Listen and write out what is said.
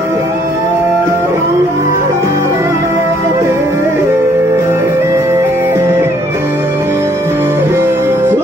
(no speech)